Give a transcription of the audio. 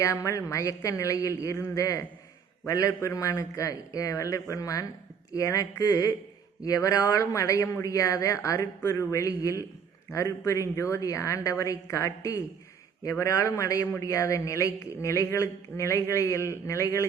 தெரியாமல் மயக்க நிலையில் இருந்த வள்ளல் பெருமான் எனக்கு எவராலும் அடைய முடியாத அருட்பெரு வெளியில் அருட்பெருஞ்சோதி ஆண்டவரை காட்டி எவராலும் அடைய முடியாத நிலைகளுக்கு.